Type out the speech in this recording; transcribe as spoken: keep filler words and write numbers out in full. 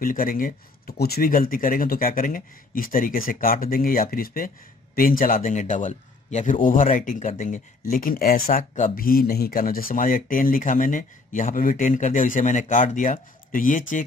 Fill करेंगे तो कुछ भी गलती करेंगे तो क्या करेंगे, इस तरीके से काट देंगे या फिर इस पर पेन चला देंगे डबल, या फिर ओवर राइटिंग कर देंगे। लेकिन ऐसा कभी नहीं करना। जैसे मान लीजिए टेन लिखा मैंने, यहाँ पे भी टेन कर दिया, इसे मैंने काट दिया, तो ये चेक।